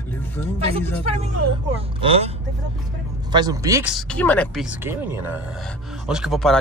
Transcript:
Levando Faz um pix pra mim, ô corno. Hã? Tem que fazer um pix pra mim. Faz um pix? Que mané pix? Que, menina? Onde que eu vou parar?